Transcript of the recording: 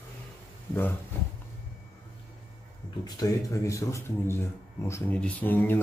Да. Тут стоять во весь рост нельзя. Может, они здесь не.